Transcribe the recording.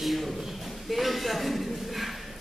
Beeldzang.